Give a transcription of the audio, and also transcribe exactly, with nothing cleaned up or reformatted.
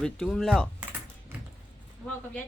ไปจุ้มแล้ว เว้ากับยาย